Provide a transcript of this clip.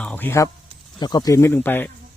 โอเคครับ แล้วก็เปลี่ยนเม็ดลงไป